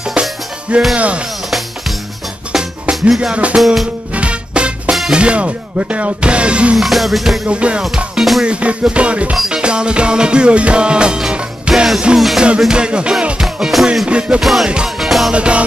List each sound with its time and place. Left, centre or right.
0.1 s music: centre
2.5 s music: centre
4.1 s music: centre
6.8 s music: centre
7.4 s music: centre
7.8 s music: centre
8.5 s music: centre
14.0 s music: centre
14.4 s music: centre
15.3 s music: centre